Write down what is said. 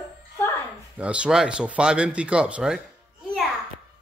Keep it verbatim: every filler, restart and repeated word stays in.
Five. That's right. So five empty cups, right? Yeah.